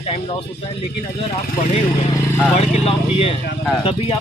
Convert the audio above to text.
Time loss होता है, लेकिन अगर आप पढ़े हुए हैं, पढ़ के लॉ किए हैं, तभी आप।